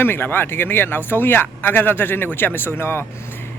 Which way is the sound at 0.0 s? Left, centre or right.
Left.